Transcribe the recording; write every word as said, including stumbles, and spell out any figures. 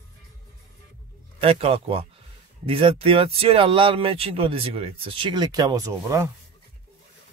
Eccola qua. Disattivazione allarme cintura di sicurezza. Ci clicchiamo sopra.